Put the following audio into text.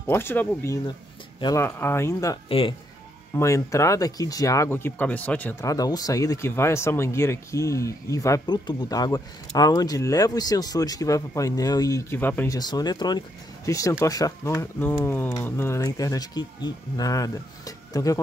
Suporte da bobina, ela ainda é uma entrada aqui de água aqui pro cabeçote, entrada ou saída, que vai essa mangueira aqui e vai pro tubo d'água, aonde leva os sensores que vai pro painel e que vai para injeção eletrônica. A gente tentou achar na internet aqui e nada. Então o que